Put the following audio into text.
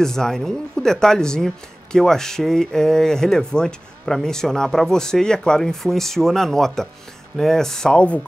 Design. Um único detalhezinho que eu achei relevante para mencionar para você e, é claro, influenciou na nota, né? Salvo,